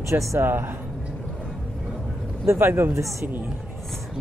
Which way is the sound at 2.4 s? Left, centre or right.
Right.